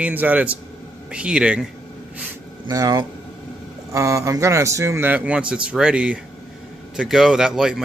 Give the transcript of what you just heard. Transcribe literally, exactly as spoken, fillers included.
Means that it's heating. Now, uh, I'm gonna assume that once it's ready to go, that light might